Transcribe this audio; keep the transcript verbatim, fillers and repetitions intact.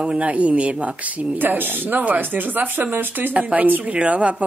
Na imię Maksymilian. Też, no właśnie, że zawsze mężczyźni... A pani Krylowa.